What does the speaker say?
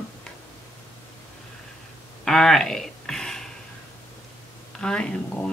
All right. I am going